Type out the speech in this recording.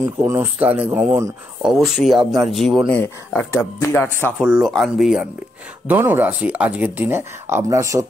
কোনো স্থানে গমন অবশ্যই আপনার জীবনে একটা বিরাট সাফল্য আনবেই আনবে। ধনুরাশি, আজকের দিনে আপনার